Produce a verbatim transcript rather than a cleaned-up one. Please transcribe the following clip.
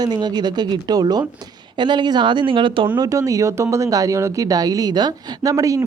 നിങ്ങൾക്ക് ഇതൊക്കെ കിട്ടുള്ളൂ. എന്നാല്ലെങ്കിൽ ആദ്യം നിങ്ങൾ തൊണ്ണൂറ്റൊന്ന് ഇരുപത്തൊമ്പതും കാര്യങ്ങളൊക്കെ ഡയൽ ചെയ്ത് നമ്മുടെ.